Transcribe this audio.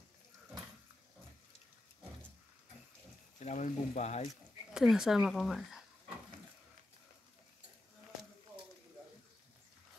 Sinama yung buong bahay. Sinasama ko nga.